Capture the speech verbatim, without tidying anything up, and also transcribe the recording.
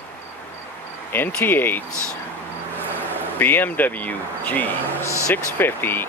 N T eight's B M W G six fifty.